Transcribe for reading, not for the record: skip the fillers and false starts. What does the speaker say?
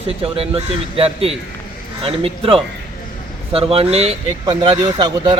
194चे विद्यार्थी आणि मित्र सर्वांनी एक 15 दिवस अगोदर.